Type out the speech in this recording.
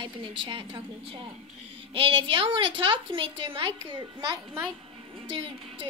Typing in chat, talking to chat. And if y'all want to talk to me through through.